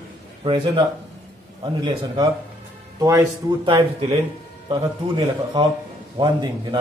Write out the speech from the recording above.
Present a an relation kha twice, two times ti leiin, kha kha two nei le kha kha one ding hina.